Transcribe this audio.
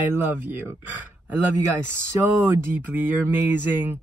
I love you. I love you guys so deeply. You're amazing.